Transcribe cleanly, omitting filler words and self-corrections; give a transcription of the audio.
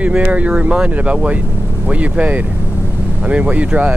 Mirror, you're reminded about what you paid. I mean, what you drive.